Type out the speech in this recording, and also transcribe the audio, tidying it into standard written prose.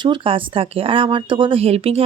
প্রচুর কাজ থাকে, আর আমার তো কোনো হেল্পিং।